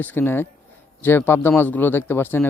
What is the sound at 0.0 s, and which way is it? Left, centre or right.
A man's voice, left.